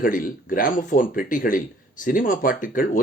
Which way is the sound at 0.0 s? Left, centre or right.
Left.